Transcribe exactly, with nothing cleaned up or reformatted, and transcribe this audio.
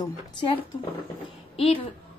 ¿Cierto? Y